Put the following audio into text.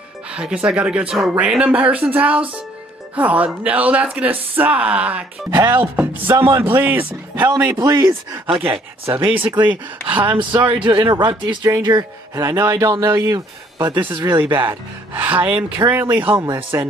I guess I gotta go to a random person's house? Oh no, that's gonna suck! Help! Someone please! Help me please! Okay, so basically, I'm sorry to interrupt you, stranger, and I know I don't know you, but this is really bad. I am currently homeless and